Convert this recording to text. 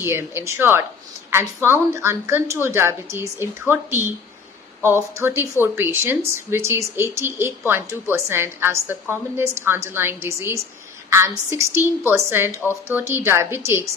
In short, and found uncontrolled diabetes in 30 of 34 patients, which is 88.2% as the commonest underlying disease, and 16% of 30 diabetics.